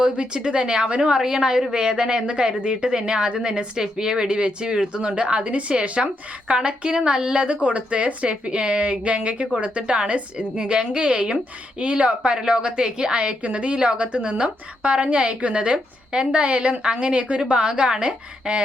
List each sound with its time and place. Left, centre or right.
0.0 s a woman's voice: right